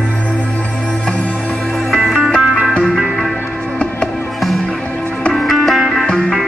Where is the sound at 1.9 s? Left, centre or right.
Centre.